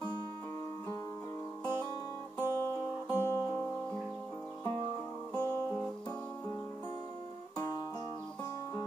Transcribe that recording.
(no speech)